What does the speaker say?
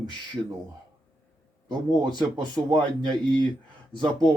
Сумщину. Тому це посування і заповнення.